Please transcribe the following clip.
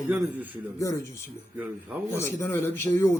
Görücü usulü. Görücü usulü. Görücü. Ha, Eskiden öyle bir şey yoktu.